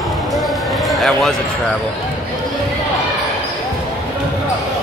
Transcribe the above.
That was a travel.